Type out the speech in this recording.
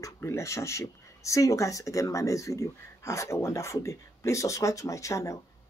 Relationship. See you guys again in my next video. Have a wonderful day. Please subscribe to my channel.